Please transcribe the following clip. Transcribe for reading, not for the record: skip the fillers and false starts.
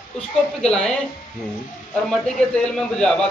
उसको पिघलाएं और मट्टी के तेल में बुझावा।